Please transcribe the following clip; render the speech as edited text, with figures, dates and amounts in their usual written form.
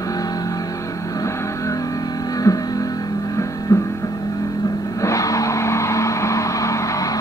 (no speech)